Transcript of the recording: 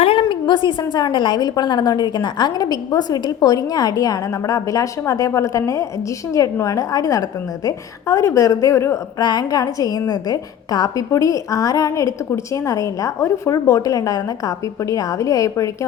Malayalam big boss season 7 ലൈവിൽ ഇപ്പോൾ നടന്നുകൊണ്ടിരിക്കുന്നത്. അങ്ങനെ ബിഗ് ബോസ് വീട്ടിൽ പൊരിഞ്ഞ അടിയാണ്. നമ്മുടെ അഭിലാഷും അതേപോലെ തന്നെ ജിഷിൻ ചേട്ടനുമാണ് അടി നടത്തുന്നത്. അവർ വെറുതെ ഒരു പ്രാങ്കാണ് ചെയ്യുന്നത്. കാപ്പിപ്പൊടി ആരാണ് എടുത്ത് കുടിച്ചതെന്നറിയില്ല. ഒരു ഫുൾ ബോട്ടിൽ ഉണ്ടായിരുന്ന കാപ്പിപ്പൊടി രാവിലെ ആയപ്പോഴേക്കും